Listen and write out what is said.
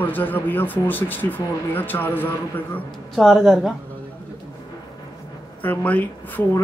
पड़ जाएगा भैया 464 भैया, 4000 रुपये का। 4000 का। MI 4।